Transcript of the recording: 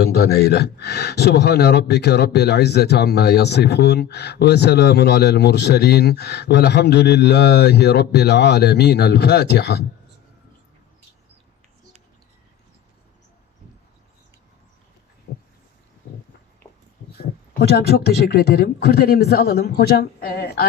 Eyle. Subhane rabbike rabbil izzeti amma yasifun ve selamun alel murselin velhamdülillahi rabbil alemin. El Fatiha. Hocam çok teşekkür ederim. Kurdelemizi alalım. Hocam.